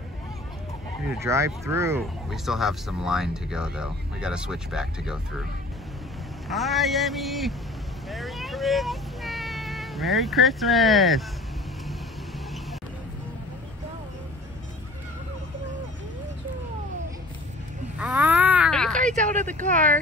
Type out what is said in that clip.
We need to drive through. We still have some line to go though. We got to switch back to go through. Hi, Emmy. Merry Christmas. Merry Christmas. Are you guys out of the car?